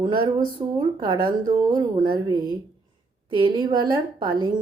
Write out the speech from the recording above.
உணர்வுசூழ் கடந்தோர் உணர்வே தெளிவளர்.